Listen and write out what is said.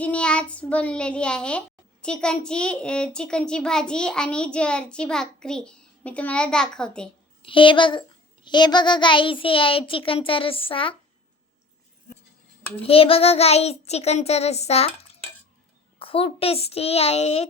तिने आज बनलेली आहे चिकनची भाजी आणि ज्वारीची भाकरी. मी तुम्हाला दाखवते. हे बघा गाईस, हे आहे चिकनचा रस्सा. हे बघा गाईस, चिकनचा रस्सा खूप टेस्टी आहे.